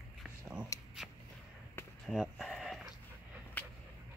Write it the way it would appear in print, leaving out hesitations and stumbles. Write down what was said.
So, yeah.